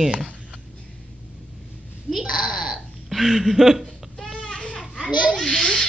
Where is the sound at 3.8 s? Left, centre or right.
Centre.